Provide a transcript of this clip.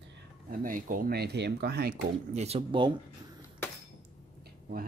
Ở này cuộn này thì em có hai cuộn dây số 4 và.